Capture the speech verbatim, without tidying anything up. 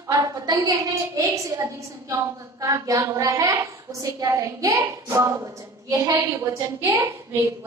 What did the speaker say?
और पतंगे हैं, एक से अधिक संख्याओं का ज्ञान हो रहा है, उसे क्या कहेंगे? बहुवचन। यह है कि वचन के भेद।